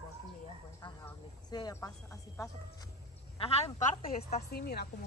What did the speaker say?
Ajá. Sí, ella pasa, así pasa. Ajá, en partes está así, mira, como.